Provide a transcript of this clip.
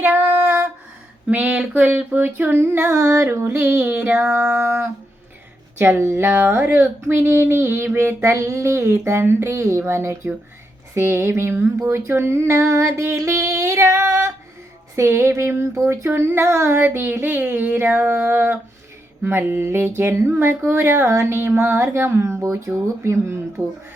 మేల్కొల్పుచున్నారు లేరా. చల్లా రుక్మిణి నీవే తల్లి తండ్రి వనుచు సేవింపుచున్నది లేరా, సేవింపుచున్నది లేరా. మళ్ళీ జన్మకు రాని మార్గంబు చూపింపు.